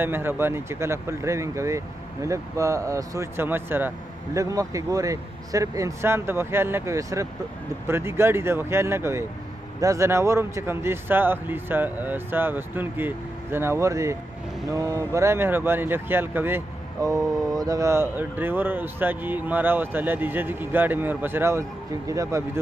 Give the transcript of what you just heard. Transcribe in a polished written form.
مهرباني چې کله خپل ډرایوینګ کوي نو لږ په سوچ سمجھ سره لږ مخکې ګورې، صرف انسان ته به خیال نه کوي، صرف د پردي ګاډي ته به خیال نه کوي. دا ځناور هم چې کوم دی ساه اخلي، ساه اخیستونکي ځناور دی، نو برای مهرباني لږ خیال کوي. او دغه ډرایور استاد جي ما راوسته، الله دې عزت وکړي، ګاډی مې ورپسې راوست چې دا په.